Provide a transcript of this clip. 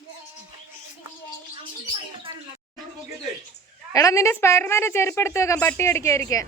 എടാ, നിന്റെ സ്പൈഡർമാന്റെ ചെരുപ്പെടുത്ത് വെക്കാം, പട്ടി അടിക്കാതിരിക്കാൻ.